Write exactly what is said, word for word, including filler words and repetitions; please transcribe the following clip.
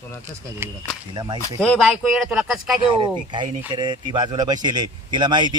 तुला कसं काय देऊ इकडं? तिला माहित आहे. ते बायको इकडे तुला कसं काय देऊ? अरे ती काही नाही करत, ती बाजूला बसेल, तिला माहिती.